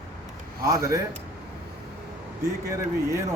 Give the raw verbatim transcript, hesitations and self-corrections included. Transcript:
ಆದರೆ D K Ravi ಏನು.